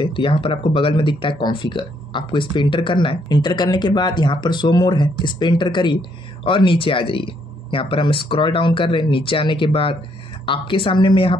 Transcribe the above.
तो यहाँ पर आपको बगल में दिखता है कॉन्फ़िगर, आपको इस पर इंटर करना है। इंटर करने के बाद यहाँ पर शो मोर है, इस पर इंटर करिए और नीचे आ जाइए। यहाँ पर हम स्क्रॉल डाउन कर रहे हैं। नीचे आने के बाद आपके सामने में यहाँ।